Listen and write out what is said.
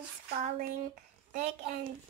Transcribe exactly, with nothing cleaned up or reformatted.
Falling thick and